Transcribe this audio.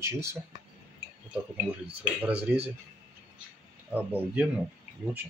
Получился. Вот так вот он выглядит в разрезе. Обалденно и очень.